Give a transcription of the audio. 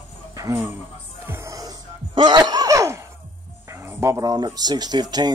Bump it on up to 615.